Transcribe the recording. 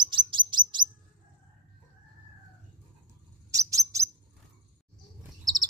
(no speech)